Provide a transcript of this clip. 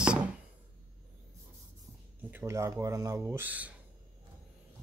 Tem que olhar agora na luz.